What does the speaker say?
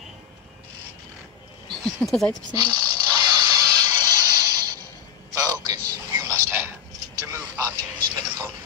На зайца посмотри. Focus you must have to move objects with the focus.